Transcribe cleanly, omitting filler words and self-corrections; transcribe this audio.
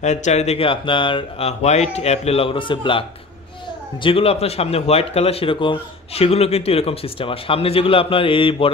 চারিদিকে আপনার হোয়াইট অ্যাপলের লোগোটা হচ্ছে ব্ল্যাক। যেগুলো আপনার সামনে হোয়াইট কালার সেরকম, সেগুলো কিন্তু এরকম সিস্টেম। আর সামনে যেগুলো আপনার এই বর্ডার।